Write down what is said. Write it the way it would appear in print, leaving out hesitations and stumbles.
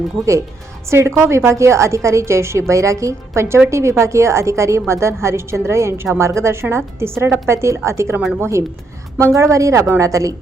घुगे, सिडको विभागीय अधिकारी जयश्री बैरागी, पंचवटी विभागीय अधिकारी मदन हरिश्चंद्र यांच्या मार्गदर्शनात तिसऱ्या टप्प्यातील अतिक्रमण मोहीम मंगळवारी राबवण्यात आली.